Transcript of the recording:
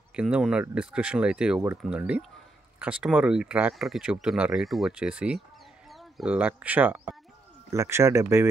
కింద ఉన్న డిస్క్రిప్షన్లో అయితే ఇవ్వబడుతుందండి. కస్టమర్ ఈ ట్రాక్టర్కి చెబుతున్న రేటు వచ్చేసి 1,70,000.